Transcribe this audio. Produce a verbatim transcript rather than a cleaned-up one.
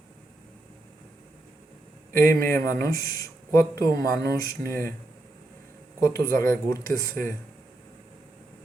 এই মেয়ে মানুষ কত মানুষ নিয়ে কত জায়গায় ঘুরতেছে।